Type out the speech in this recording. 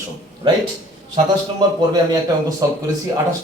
Right? 27 নম্বর পর্বে আমি একটা অঙ্ক সলভ করেছি। 28।